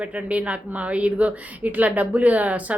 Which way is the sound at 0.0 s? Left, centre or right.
Right.